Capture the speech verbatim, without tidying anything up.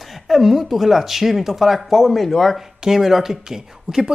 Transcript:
É muito relativo, então falar qual é melhor, quem é melhor que quem. O que